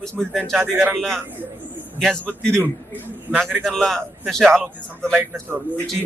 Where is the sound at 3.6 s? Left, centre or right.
Centre.